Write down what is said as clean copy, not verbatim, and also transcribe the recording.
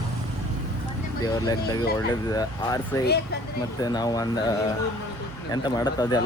ದೇವ್ರ ಲೆಕ್ಕದಾಗೆ ಒಳ್ಳೇದು ಆರ್ಸೈ. ಮತ್ತು ನಾವು ಒಂದು ಎಂತ ಮಾಡತ್ತದೆಲ್ಲ.